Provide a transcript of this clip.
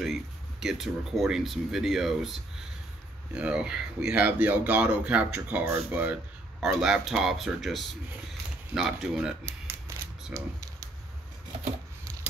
Get to recording some videos. You know, we have the Elgato capture card, but our laptops are just not doing it. So.